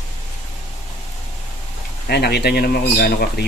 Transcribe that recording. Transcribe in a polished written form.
Ayan, nakita nyo naman kung gaano ka-creamy.